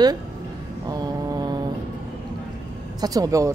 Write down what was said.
4,500원.